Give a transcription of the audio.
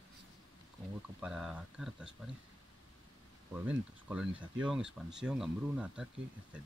Con hueco para cartas, parece. O eventos, colonización, expansión, hambruna, ataque, etc.